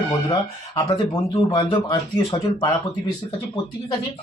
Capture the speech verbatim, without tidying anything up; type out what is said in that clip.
বন্ধুরা, আপনাদের বন্ধু বান্ধব, আত্মীয় স্বজন, পাড়া প্রতিবেশীর কাছে, প্রত্যেকের কাছে।